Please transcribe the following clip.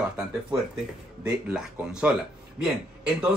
Bastante fuerte de las consolas. Bien, entonces.